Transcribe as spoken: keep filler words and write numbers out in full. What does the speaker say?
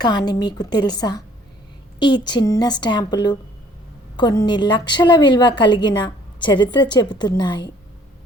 కానీ మీకు తెలుసా, ఈ చిన్న స్టాంపులు కొన్ని లక్షల విలువ కలిగిన చరిత్ర చెబుతున్నాయి.